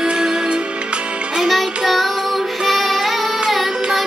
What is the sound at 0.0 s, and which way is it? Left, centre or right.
Music, right.